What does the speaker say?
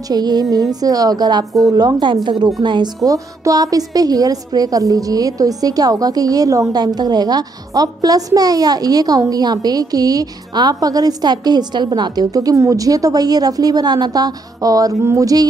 चाहिए, मीन्स अगर आपको लॉन्ग टाइम तक रोकना है इसको तो आप इस पर हेयर स्प्रे कर लीजिए, तो इससे क्या होगा कि ये लॉन्ग टाइम तक रहेगा। और प्लस मैं ये कहूँगी यहाँ पे कि आप अगर इस टाइप के हेयर स्टाइल बनाते हो, क्योंकि मुझे तो भाई ये रफली बनाना था और मुझे।